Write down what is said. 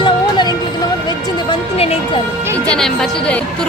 Owner ಎಂಕ್ಲೆಗ್ non veg ಬಂತಿನೇ ಇಜ್ಜಾನು. ಇಜ್ಜನ ಬತ್ತದ. ಪುತ್ತೂರು.